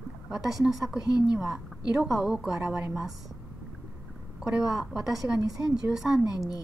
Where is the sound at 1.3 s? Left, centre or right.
Centre.